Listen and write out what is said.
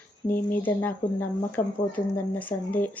నీ మీద నాకు నమ్మకం పోతుందన్న.